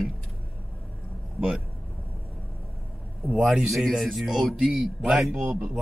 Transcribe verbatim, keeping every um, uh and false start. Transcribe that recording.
But why do you say that you O D blackball?